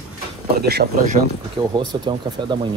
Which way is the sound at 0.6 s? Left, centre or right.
Right.